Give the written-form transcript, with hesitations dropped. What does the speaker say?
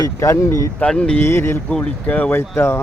கண்ணி தண்ணீரில் குளிக்க வைத்தான்.